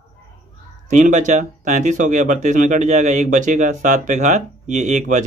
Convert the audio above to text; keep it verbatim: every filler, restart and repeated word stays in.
तीन बचा, तैंतीस हो गया, बत्तीस में कट जाएगा, एक बचेगा, सात पे घात ये एक बच।